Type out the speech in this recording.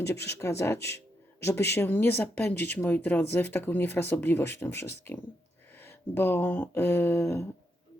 Będzie przeszkadzać, żeby się nie zapędzić, moi drodzy, w taką niefrasobliwość w tym wszystkim. Bo